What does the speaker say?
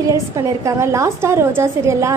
Serials பண்ணியிருக்காங்க. லாஸ்ட்டாக ரோஜா சீரியலில்.